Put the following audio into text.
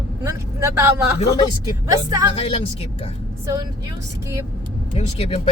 Natama ako. Di ba may skip doon? Nakailang skip ka? So, yung skip, Yung skip, yung